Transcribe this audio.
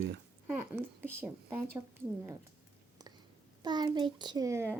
Ha, unutmuşum. Ben çok bilmiyorum. Barbekü.